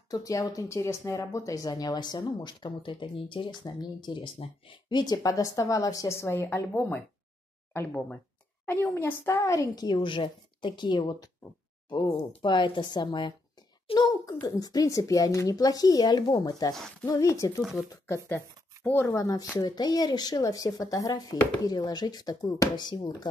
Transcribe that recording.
Тут я вот интересной работой занялась. Ну, может, кому-то это не интересно, мне интересно. Видите, подоставала все свои альбомы. Альбомы. Они у меня старенькие уже, такие вот, по это самое. Ну, в принципе, они неплохие альбомы-то. Но, видите, тут вот как-то порвано все это. Я решила все фотографии переложить в такую красивую